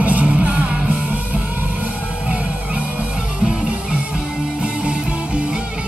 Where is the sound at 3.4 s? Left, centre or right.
Right.